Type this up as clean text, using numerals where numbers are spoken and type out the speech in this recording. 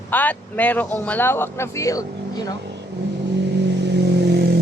At merong malawak na field.